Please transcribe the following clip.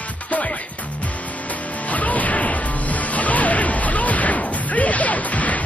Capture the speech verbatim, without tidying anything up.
Fight!